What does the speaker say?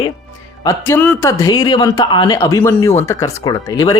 ಅತ್ಯಂತ ಧೈರ್ಯವಂತ ಆನೆ ಅಭಿಮನ್ಯು ಅಂತ ಕರೆಸ್ಕೊಳ್ಳುತ್ತೆ. ಇಲ್ಲಿವರೆಗೆ.